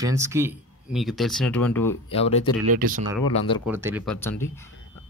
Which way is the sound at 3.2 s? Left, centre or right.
Centre.